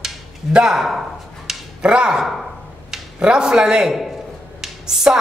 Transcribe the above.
Da, ra, ra fila nɛ, sa.